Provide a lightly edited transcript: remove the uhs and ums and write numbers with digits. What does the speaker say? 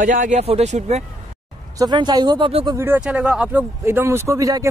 मजा आ गया फोटोशूट में। So friends I hope आप लोग को वीडियो अच्छा लगा। आप लोग एकदम उसको भी जाके।